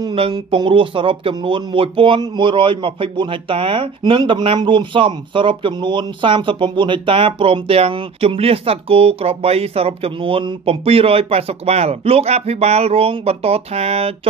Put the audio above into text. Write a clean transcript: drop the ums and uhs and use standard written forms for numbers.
និងពង្រោះសរុបចំនួន1124ហិកតា និងដំណាំរួមផ្សំសរុបចំនួន39ហិកតា ព្រមទាំងជម្លៀសសត្វគោក្របីសរុបចំនួន780ក្បាល។ លោកអភិបាលរងបន្តថា ច